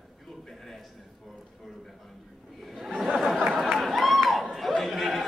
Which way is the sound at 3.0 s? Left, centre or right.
Centre.